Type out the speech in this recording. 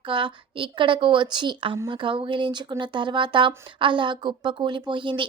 ఇక్కడకు వచ్చి అమ్మ కౌగిలించుకున్న తర్వాత అలా కుప్పకూలిపోయింది.